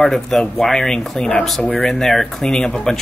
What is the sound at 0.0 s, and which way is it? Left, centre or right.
Speech, centre.